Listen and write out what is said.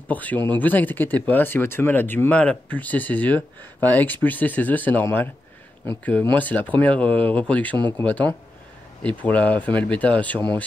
Portion. Donc vous inquiétez pas, si votre femelle a du mal à pulser ses œufs, enfin à expulser ses œufs, c'est normal. Donc moi c'est la première reproduction de mon combattant, et pour la femelle bêta sûrement aussi.